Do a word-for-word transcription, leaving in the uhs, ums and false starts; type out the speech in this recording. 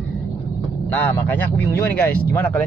Nah, makanya aku bingung juga nih guys, gimana kalian?